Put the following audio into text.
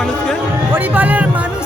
মানুষকে? হরিপালের মানুষ।